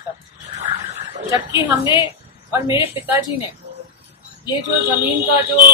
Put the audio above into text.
जबकि हमने और मेरे पिताजी ने ये जो ज़मीन का जो